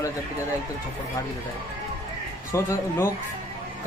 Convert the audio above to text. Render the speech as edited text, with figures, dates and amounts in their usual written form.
जब भी देता है एकदम छप्पड़ फाड़ के देता है। सोच लोग।